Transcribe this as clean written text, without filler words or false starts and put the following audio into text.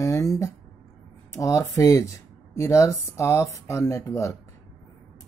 And or phase errors of a network.